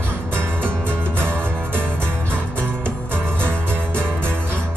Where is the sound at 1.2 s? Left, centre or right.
Right.